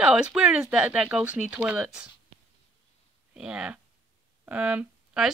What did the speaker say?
No, it's weird as that ghosts need toilets. Yeah. Alright.